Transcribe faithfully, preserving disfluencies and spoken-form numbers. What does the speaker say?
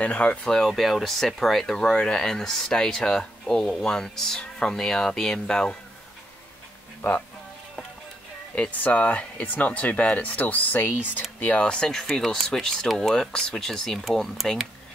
Then hopefully I'll be able to separate the rotor and the stator all at once from the uh, the end bell. But it's uh, it's not too bad. It's still seized. The uh, centrifugal switch still works, which is the important thing.